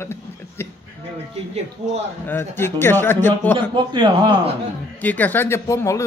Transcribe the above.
Ci kiag sab ncej puab, ci kiag sab ncej puab mos lwj.